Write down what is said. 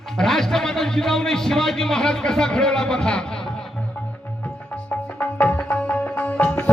राष्ट्रमाता जिजाऊने शिवाजी महाराज कसा घडवला बघा.